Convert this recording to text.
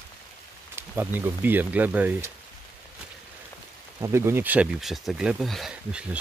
Ładnie go wbiję w glebę i aby go nie przebił przez tę glebę, ale myślę,